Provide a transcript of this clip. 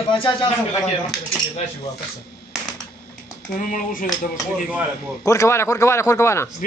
باچا چا سره. کور کې والا، کور کې والا، کور کې والا.